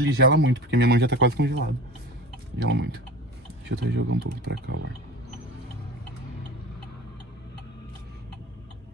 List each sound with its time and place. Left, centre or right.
0.0 s speech: right